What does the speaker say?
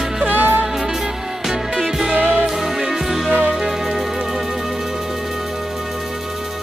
Oh, keep growing strong.